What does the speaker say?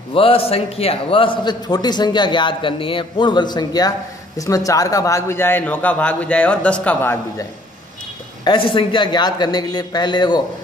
वह संख्या, वह सबसे छोटी संख्या ज्ञात करनी है, पूर्ण वर्ग संख्या, जिसमें 4 का भाग भी जाए, 9 का भाग भी जाए और 10 का भाग भी जाए। ऐसी संख्या ज्ञात करने के लिए पहले देखो।